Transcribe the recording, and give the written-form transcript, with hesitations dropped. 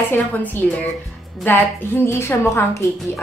Kasi ng concealer that hindi siya mukhang cakey.